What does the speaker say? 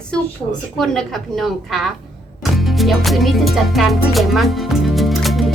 สู้ผู้สุคนนะคะพี่น้องค่ะ เดี๋ยวคืนนี้จะจัดการพ่อใหญ่มาก